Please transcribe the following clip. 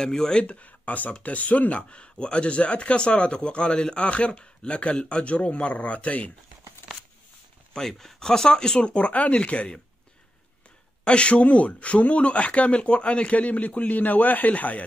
لم يعد أصبت السنة وأجزأتك صلاتك. وقال للآخر: لك الأجر مرتين. طيب، خصائص القرآن الكريم. الشمول، شمول أحكام القرآن الكريم لكل نواحي الحياة.